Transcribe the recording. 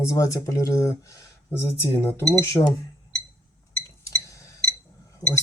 Називається поляризаційна? Тому що ось.